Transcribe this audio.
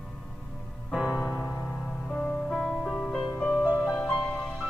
(no speech)